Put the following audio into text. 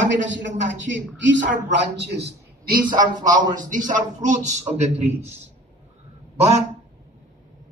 Na silang na-achieve. These are branches, these are flowers, these are fruits of the trees. But